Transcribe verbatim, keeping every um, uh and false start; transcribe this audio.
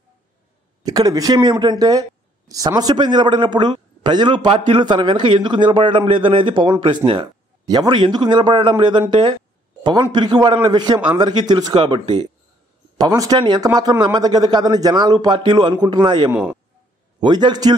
ఇక్కడ విషయం ఏమిటంటే, సమస్యపై నిలబడినప్పుడు ప్రజలు, పార్టీలు తన వెనక ఎందుకు నిలబడడం లేదనేది పవన్ ప్రశ్న. ఎవరు ఎందుకు నిలబడడం లేదంటే పవన్ పిరికివాడన్న విషయం అందరికీ తెలుసు కాబట్టి. పవన్ స్టాండ్ ఎంతమాత్రం నమ్మదగ్గది కాదని జనాలు, పార్టీలు అనుకుంటున్నాయేమో. వైజాగ్ స్టీల్